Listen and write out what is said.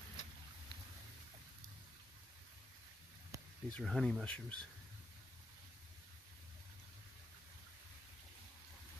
These are honey mushrooms.